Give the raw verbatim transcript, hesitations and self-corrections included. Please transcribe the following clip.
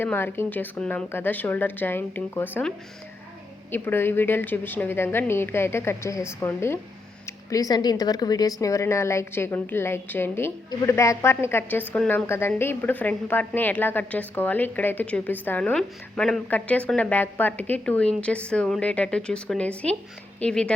Marking చేసుకున్నాం కదా shoulder jointing కోసం. ఇప్పుడు ఈ వీడియోలో చూపించిన విధంగా నీట్గా అయితే కట్ చేసేసుకోండి. ప్లీజ్ అంటే ఇంతవరకు వీడియోస్ని ఎవరైనా లైక్ చేయకుంటే లైక్ చేయండి. ఇప్పుడు బ్యాక్ పార్ట్ని కట్ చేసుకున్నాం కదండి. ఇప్పుడు ఫ్రంట్ పార్ట్ని ఎట్లా కట్ చేసుకోవాలి ఇక్కడైతే చూపిస్తాను. మనం కట్ చేసుకున్న బ్యాక్ పార్ట్కి టూ ఇంచెస్ ఉండేటట్టు చూసుకునేసి ఈ విధంగా.